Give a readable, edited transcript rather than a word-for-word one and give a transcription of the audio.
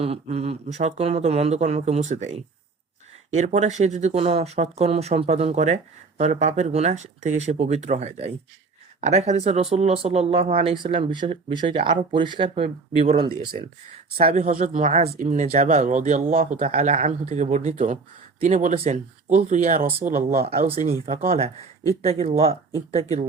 সৎকর্ম তো মন্দ কর্মকে মুছে দেয়। এরপরে সে যদি কোনো সৎকর্ম সম্পাদন করে তাহলে পাপের গুনাহ থেকে সে পবিত্র হয়ে যায়। আরেক হাদিসে রাসূলুল্লাহ সাল্লাল্লাহু আলাইহি সাল্লাম বিষয়টি আরো পরিষ্কারভাবে বিবরণ দিয়েছেন। সাহাবী হযরত মুআজ ইবনে জাবাল রাদিয়াল্লাহু তাআলা আনহু থেকে বর্ণিত, তিনি বলেছেন, কুলতু ইয়া রাসূলুল্লাহ আউসিনি, ফাকালা ইত্তাকিল্লাহ।